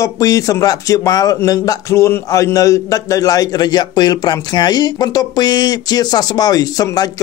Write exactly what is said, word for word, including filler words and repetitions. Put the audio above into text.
ប់ពីសម្រាកព្យាបាលនិងដាក់ខ្លួនឲ្យនៅដាច់ដោយឡែករយៈពេលប្រាំថ្ងៃ បន្ទាប់ពីជាសះស្បើយ សម្ដេច។